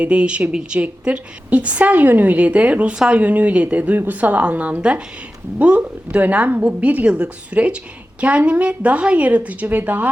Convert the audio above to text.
Değişebilecektir. İçsel yönüyle de, ruhsal yönüyle de, duygusal anlamda bu dönem, bu bir yıllık süreç kendimi daha yaratıcı ve daha